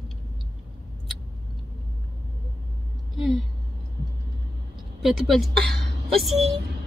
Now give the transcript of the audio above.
Peut-être pas dire, ah, voici.